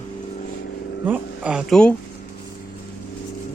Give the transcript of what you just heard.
No, a tu.